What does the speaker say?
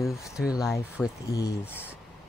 Move through life with ease.